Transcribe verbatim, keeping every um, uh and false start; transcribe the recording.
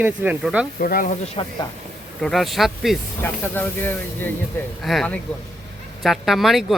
কিনেছিলেন total? Total হচ্ছে সাতটা। টোটাল সাত পিস। চারটা যাবে গিয়ে ওই যে ইয়েতে, হ্যাঁ। মানিকগঞ্জ। চারটা মানিকগঞ্জ।